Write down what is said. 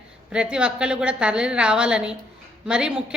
ప్రతి ఒక్కళ్ళు కూడా తరలి రావాలని, మరీ ముఖ్య.